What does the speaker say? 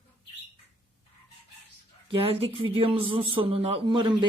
Geldik videomuzun sonuna. Umarım